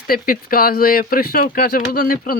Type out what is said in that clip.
Підказує, прийшов, каже, воно не про.